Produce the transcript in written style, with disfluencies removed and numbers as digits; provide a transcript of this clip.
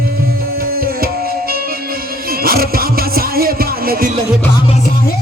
अरे बाबासाहेबान दिलं हे बाबासाहेब.